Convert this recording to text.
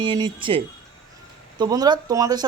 নিচ্ছে। তো বন্ধুরা, তোমাদের সাথে।